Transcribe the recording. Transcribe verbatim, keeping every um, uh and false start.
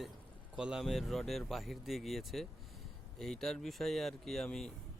কলামের রডের বাহির দিয়ে গিয়েছে, এইটার বিষয়ে আর কি আমি।